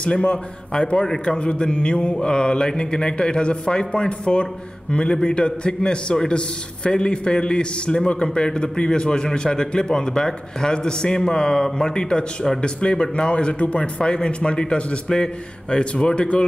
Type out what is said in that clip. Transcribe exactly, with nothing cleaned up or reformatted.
Slimmer iPod. It comes with the new uh, Lightning connector. It has a five point four millimeter thickness, so it is fairly, fairly slimmer compared to the previous version, which had a clip on the back. It has the same uh, multi-touch uh, display, but now is a two point five inch multi-touch display. Uh, it's vertical.